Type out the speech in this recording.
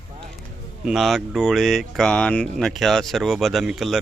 नाक, डोळे, कान, नख्या सर्व बदामी कलर.